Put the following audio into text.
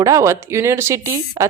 Ghodawat university.